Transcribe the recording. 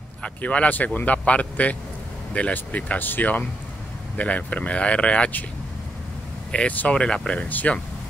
Aquí va la segunda parte de la explicación de la enfermedad RH. Es sobre la prevención.